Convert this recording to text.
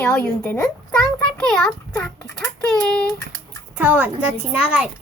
윤재는 짱 착해요. 착해 착해. 저 먼저 지나갈게요.